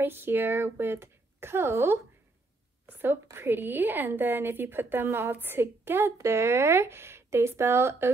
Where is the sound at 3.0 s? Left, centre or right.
Right.